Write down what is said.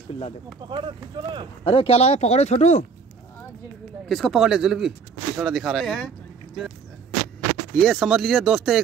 पिल्ला देखो। अरे क्या लाया, पकड़े छोटू, किसको पकड़ ले? जुल्फी पिछड़ा दिखा रहा है। ये समझ लीजिए दोस्तों।